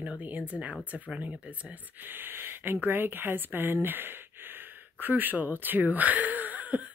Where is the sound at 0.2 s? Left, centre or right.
Right.